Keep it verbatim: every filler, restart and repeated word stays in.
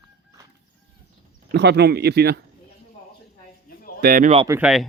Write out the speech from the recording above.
นครพนม FC นะ แต่ไม่บอกเป็นใคร